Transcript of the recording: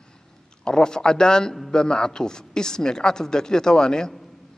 ڕەفعدان بە معطوف، اسمك عطف دەکرێتەوانێ.